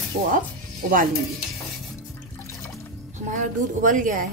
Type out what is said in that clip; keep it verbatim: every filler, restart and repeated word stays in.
को अब उबालूंगी। हमारा दूध उबल गया है।